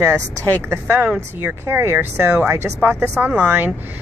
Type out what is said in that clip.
Just take the phone to your carrier. So I just bought this online.